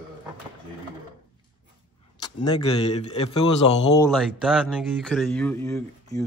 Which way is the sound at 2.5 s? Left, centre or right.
Centre.